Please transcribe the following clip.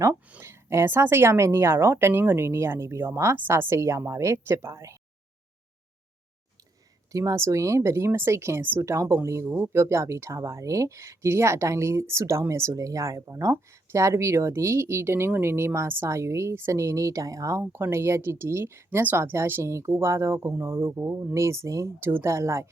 နော်။စစိပ်ရမယ့်နေ့ကတော့တနင်္ဂနွေနေ့ကနေပြီးတော့မှစစိပ်ရမှာပဲဖြစ်ပါတယ်။ဒီမှာဆိုရင်ပုတီးမစိပ်ခင်ဆုတောင်းပုံလေးကိုပြောပြပေးထားပါတယ်။ဒီထဲကအတိုင်းလေးဆုတောင်းမယ်ဆိုလည်းရတယ်ပေါ့နော်။ဘုရားတပည့်တော်သည်ဤတနင်္ဂနွေနေ့မှစ၍စနေနေ့တိုင်အောင်7ရက်တိတိမြတ်စွာဘုရားရှင်ကိုးပါးသောဂုဏ်တော်တို့ကိုနေ့စဉ်ဂြိုဟ်သက်အလိုက်။